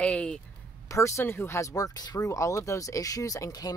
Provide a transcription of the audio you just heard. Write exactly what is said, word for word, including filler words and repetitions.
A person who has worked through all of those issues and came